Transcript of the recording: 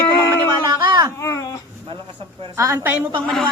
Mo pang maniwala ka. Malakas ang pwersa. Aantayin mo pang maniwala.